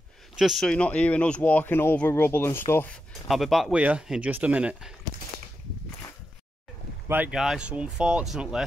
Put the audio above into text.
Just so you're not hearing us walking over rubble and stuff. I'll be back with you in just a minute. Right guys, so unfortunately